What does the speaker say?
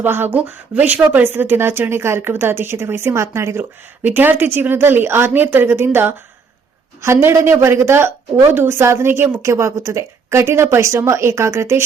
ಹಾಗೂ ವಿಶ್ವ ಪರಿಸರ ದಿನಾಚರಣೆ ಕಾರ್ಯಕ್ರಮದ ಅಧ್ಯಕ್ಷತೆ ವಹಿಸಿ ಮಾತನಾಡಿದರು. ವಿದ್ಯಾರ್ಥಿ ಜೀವನದಲ್ಲಿ 6ನೇ ತರಗತಿಯಿಂದ 12ನೇ ವರ್ಗದ ಓದು ಸಾಧನೆಗೆ ಮುಖ್ಯವಾಗುತ್ತದೆ. ಕಠಿಣ ಪರಿಶ್ರಮ, ಏಕಾಗ್ರತೆ.